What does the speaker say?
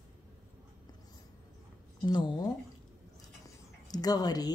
Ну, говори.